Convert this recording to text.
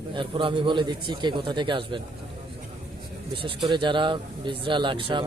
এরপর আমি বলে দিচ্ছি কে কোথা থেকে আসবেন। বিশেষ করে যারা বিজরা, লাকসাম,